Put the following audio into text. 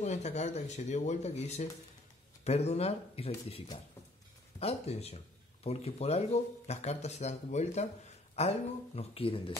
Con esta carta que se dio vuelta que dice perdonar y rectificar. Atención, porque por algo las cartas se dan vuelta, algo nos quieren decir.